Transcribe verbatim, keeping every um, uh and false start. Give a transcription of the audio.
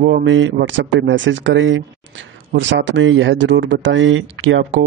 वो हमें व्हाट्सएप पे मैसेज करें और साथ में यह ज़रूर बताएं कि आपको।